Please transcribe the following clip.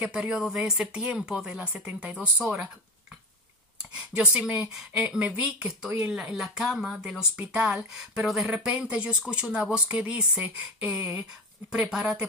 Periodo de ese tiempo de las 72 horas, yo sí me vi que estoy en la cama del hospital, pero de repente yo escucho una voz que dice: "Prepárate.